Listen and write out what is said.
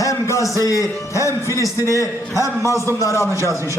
Hem Gazze'yi hem Filistin'i hem mazlumları anacağız inşallah.